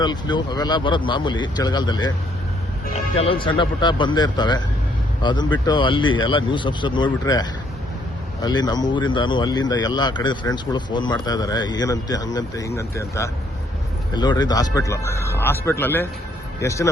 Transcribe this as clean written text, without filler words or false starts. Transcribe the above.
Flu ಅವೆಲ್ಲ ಬರೋದು ಮಾಮೂಲಿ ಚಳಿಗಾಲದಲ್ಲಿ. ಕೆಲವೊಂದು ಸಣ್ಣ ಪುಟ್ಟ ಬಂದೇ ಇರ್ತವೆ. ಅದನ್ನ ಬಿಟ್ಟು ಅಲ್ಲಿ ಎಲ್ಲ ನ್ಯೂಸ್ ಹಬ್ಸೋದು ನೋಡ್ಬಿಟ್ರೆ, ಅಲ್ಲಿ ನಮ್ಮ ಊರಿಂದಾನು ಅಲ್ಲಿಂದ ಎಲ್ಲ ಕಡೆ ಫ್ರೆಂಡ್ಸ್ಗಳು ಫೋನ್ ಮಾಡ್ತಾ ಇದ್ದಾರೆ, ಏನಂತೆ, ಹಂಗಂತೆ, ಹಿಂಗಂತೆ ಅಂತ. ಇಲ್ಲಿ ನೋಡ್ರಿ, ಇದು ಹಾಸ್ಪಿಟ್ಲು. ಹಾಸ್ಪಿಟ್ಲಲ್ಲಿ ಎಷ್ಟು ಜನ.